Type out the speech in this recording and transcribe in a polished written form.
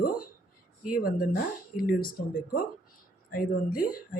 ಈ ಒಂದನ್ನು ಇಲ್ಲಿ ಇಳಿಸ್ಕೊಬೇಕು. 5 ಒಂದ್ಲಿ.